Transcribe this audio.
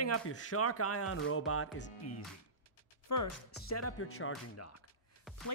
Setting up your Shark ION robot is easy. First, set up your charging dock.